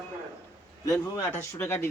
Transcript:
Plane ফোমে 2800 টাকা।